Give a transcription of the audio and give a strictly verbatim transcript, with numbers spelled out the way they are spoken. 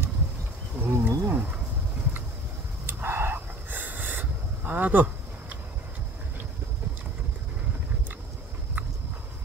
อืม อ้าวตัว